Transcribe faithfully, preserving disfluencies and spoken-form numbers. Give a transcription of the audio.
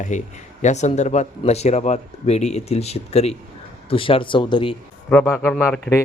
आहे. या संदर्भात नशिराबाद वेडी येथील शेतकरी तुषार चौधरी, प्रभाकर नारखेडे.